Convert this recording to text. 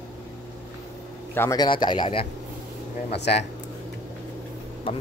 Cho mấy cái đó chạy lại nè, cái massage. Bấm.